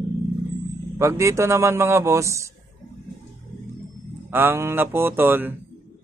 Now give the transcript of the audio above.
Pag dito naman mga boss, ang naputol,